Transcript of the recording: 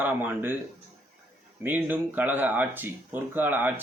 ஆண்டு மீண்டும் கழக ஆட்சி, பொற்கால ஆட்சி.